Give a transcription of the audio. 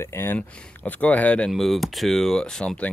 In. Let's go ahead and move to something.